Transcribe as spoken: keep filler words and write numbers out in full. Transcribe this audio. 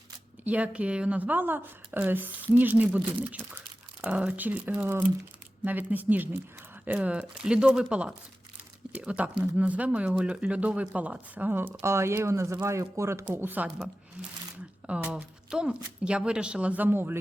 Як я його назвала, е, сніжний будиночок. Е, Чи, е, навіть не сніжний, е, льодовий палац. Отак назвемо його, льодовий палац. А я його називаю коротко усадьба. В тому я вирішила, замовлю.